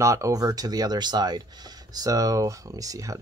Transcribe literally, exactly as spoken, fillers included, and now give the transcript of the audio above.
Not over to the other side. So let me see how to